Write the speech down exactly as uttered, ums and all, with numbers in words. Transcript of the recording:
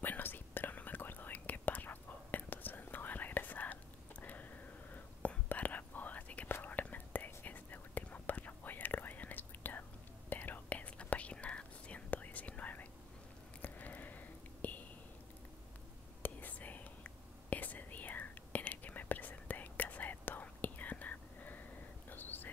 Bueno, sí, pero no me acuerdo en qué párrafo, entonces me voy a regresar un párrafo, así que probablemente este último párrafo ya lo hayan escuchado, pero es la página ciento diecinueve y dice: ese día en el que me presenté en casa de Tom y Anna, no sucedió.